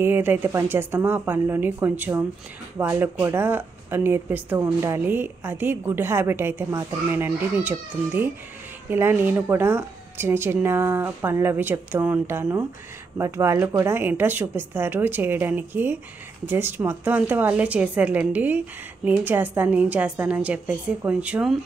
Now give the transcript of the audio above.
ఏదైతే పని చేస్తామో ఆ పనిలోని కొంచెం వాళ్ళకు కూడా నేర్పిస్తూ ఉండాలి. అది గుడ్ హ్యాబిట్ అయితే మాత్రమేనండి నేను చెప్తుంది. ఇలా నేను కూడా చిన్న చిన్న పనులు అవి చెప్తూ ఉంటాను. బట్ వాళ్ళు కూడా ఇంట్రెస్ట్ చూపిస్తారు చేయడానికి. జస్ట్ మొత్తం అంతా వాళ్ళే చేశారులేండి, నేను చేస్తాను నేను చేస్తానని చెప్పేసి కొంచెం.